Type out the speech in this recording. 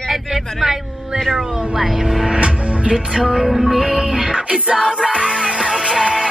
And it's my literal life. You told me it's alright, okay.